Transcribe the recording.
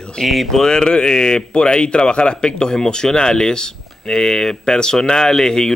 Y poder por ahí trabajar aspectos emocionales, personales y